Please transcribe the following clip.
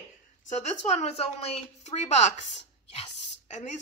So this one was only $3. Yes. And these